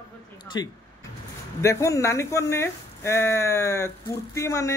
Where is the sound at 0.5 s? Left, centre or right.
Centre.